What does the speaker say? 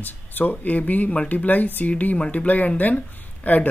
So AB multiply, CD multiply and then add.